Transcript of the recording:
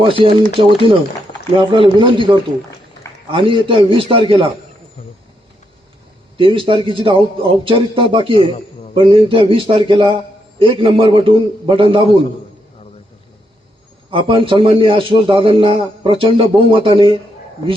वासियांच्या वतीनं मी आपल्याला विनंती करतो आणि येत्या 20 तारखेला, 23 तारखेची तर औपचारिकता बाकी आहे, पण येत्या 20 तारखेला 1 नंबर बटन दाबून आपण सन्माननीय आशुतोष दादांना प्रचंड बहुमताने.